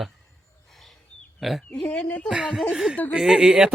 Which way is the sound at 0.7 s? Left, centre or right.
Centre.